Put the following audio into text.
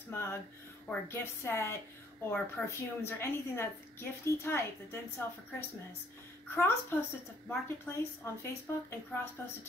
Mug or a gift set or perfumes or anything that's gifty type that didn't sell for Christmas. Cross-post it to Marketplace on Facebook and cross-post it